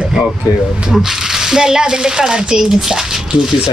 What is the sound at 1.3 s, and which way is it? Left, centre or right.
Speech, centre.